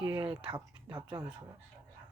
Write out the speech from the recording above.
답장을 줘요.